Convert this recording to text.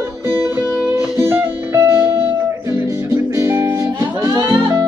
(no speech)